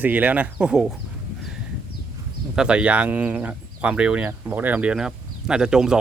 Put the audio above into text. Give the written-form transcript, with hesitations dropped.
4 แล้วนะ โอ้โห ถ้าใส่ยางความเร็วเนี่ย บอกได้คำเดียวนะครับ น่าจะจม